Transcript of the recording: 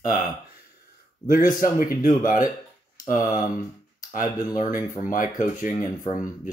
There is something we can do about it. I've been learning from my coaching and from